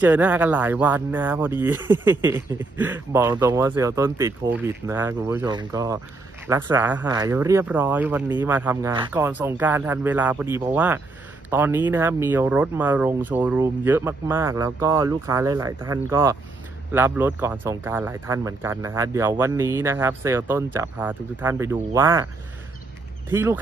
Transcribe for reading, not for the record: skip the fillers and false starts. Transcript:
เจอหน้ากันหลายวันนะพอดี บอกตรงว่าเซลล์ต้นติดโควิดนะคุณผู้ชมก็ รักษาหายเรียบร้อยวันนี้มาทำงานก่อนสงกรานต์ทันเวลาพอดีเพราะว่าตอนนี้นะครับมีรถมาลงโชว์รูมเยอะมากๆ แล้วก็ลูกค้าหลาย ๆ ท่านก็ รับรถก่อนสงกรานต์หลายท่านเหมือนกันนะฮะเดี๋ยววันนี้นะครับเซลล์ต้นจะพาทุกๆท่านไปดูว่าที่ลูก